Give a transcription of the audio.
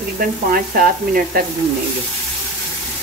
तकरीबन 5-7 मिनट तक भूनेंगे।